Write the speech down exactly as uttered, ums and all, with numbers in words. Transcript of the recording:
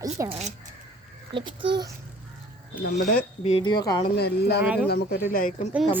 അയ്യോ, കുളിപ്പിക്ക്. നമ്മുടെ വീഡിയോ കാണുന്ന എല്ലാവരും നമുക്കൊരു ലൈക്കും.